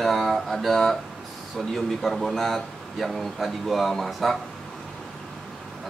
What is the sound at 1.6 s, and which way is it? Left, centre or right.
Speech, centre.